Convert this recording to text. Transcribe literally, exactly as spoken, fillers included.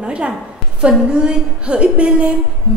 Nói rằng: phần ngươi hỡi Bethlehem.